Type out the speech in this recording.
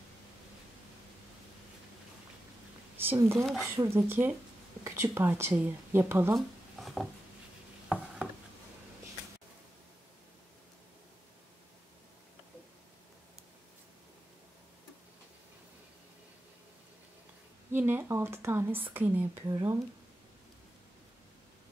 Şimdi şuradaki küçük parçayı yapalım. Yine 6 tane sık iğne yapıyorum.